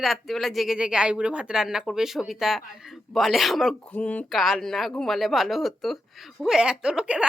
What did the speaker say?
রাত্রিবেলা জেগে জেগে আইবুড়ো ভাত রান্না করবে সবিতা, বলে আমার ঘুম কাল না ঘুমালে ভালো হতো। ও এত লোকের।